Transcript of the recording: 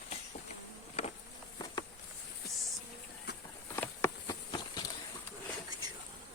Küçüğü.